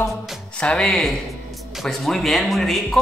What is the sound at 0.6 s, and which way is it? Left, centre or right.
Speech, centre.